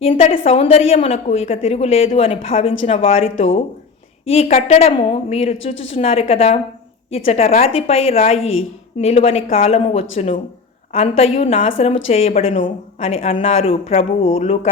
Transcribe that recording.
ఇంతటి సౌందర్యమునకు ఇక తిరుగులేదు అని భావించిన వారితో, ఈ కట్టడము మీరు చూచుచున్నారు కదా, ఇచ్చట రాతిపై రాయి నిలువని కాలము వచ్చును, అంతయు నాశనము చేయబడును అని అన్నారు ప్రభువు. లూకా.